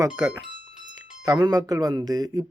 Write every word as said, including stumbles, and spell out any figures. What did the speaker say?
மக்கள் தமிழ் மக்கள் வந்து.